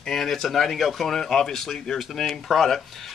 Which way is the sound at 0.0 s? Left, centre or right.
Centre.